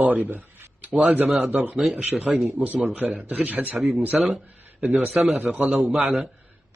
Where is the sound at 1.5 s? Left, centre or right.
Right.